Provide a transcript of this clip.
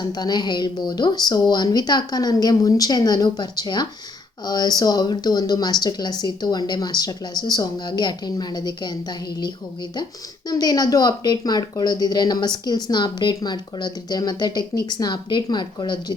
ಅಂತಲೇ ಹೇಳ್ಬೋದು. ಸೊ ಅನ್ವಿತಾ ಅಕ್ಕ ನನಗೆ ಮುಂಚೆಯಿಂದನೂ ಪರಿಚಯ. ಸೊ ಅವ್ರದ್ದು ಒಂದು ಮಾಸ್ಟರ್ ಕ್ಲಾಸ್ ಇತ್ತು, one day master class. So ಹಂಗಾಗಿ ಅಟೆಂಡ್ ಮಾಡೋದಕ್ಕೆ ಅಂತ ಹೇಳಿ ಹೋಗಿದ್ದೆ. ನಮ್ದು ಏನಾದರೂ ಅಪ್ಡೇಟ್ ಮಾಡ್ಕೊಳ್ಳೋದಿದ್ರೆ, ನಮ್ಮ ಸ್ಕಿಲ್ಸ್ನ ಅಪ್ಡೇಟ್ ಮಾಡ್ಕೊಳ್ಳೋದಿದ್ರೆ ಮತ್ತು ಟೆಕ್ನಿಕ್ಸ್ನ ಅಪ್ಡೇಟ್ ಮಾಡ್ಕೊಳ್ಳೋದಿದ್ರೆ.